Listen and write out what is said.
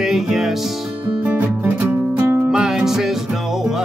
Yes. Mine says no.